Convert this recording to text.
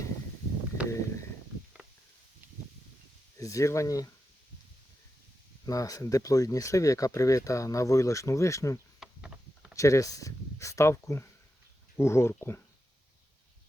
Зірвані на диплоїдній сливі, яка привита на войлочну вишню через ставку у горку.